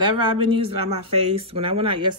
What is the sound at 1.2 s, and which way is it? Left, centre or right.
Speech, centre.